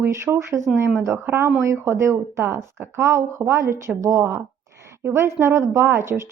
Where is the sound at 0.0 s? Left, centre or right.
Right.